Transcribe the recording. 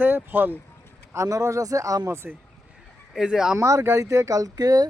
ফল, আনারস আছে, আম আছে। এই যে আমার গাড়িতে কালকে।